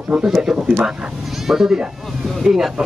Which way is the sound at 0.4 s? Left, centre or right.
Centre.